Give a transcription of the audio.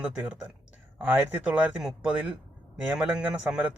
തീർത്ഥൻ. 1930-ൽ നിയമലംഘന സമരത്തിൽ.